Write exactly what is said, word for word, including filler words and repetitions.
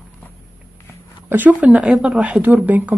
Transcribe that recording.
أشوف أنه أيضا راح يدور بينكم.